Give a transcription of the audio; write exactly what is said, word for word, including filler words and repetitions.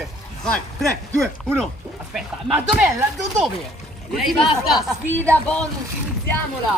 Vai, tre, due, uno. Aspetta, ma dov'è? La, dove? Direi basta, sfida bonus, iniziamola.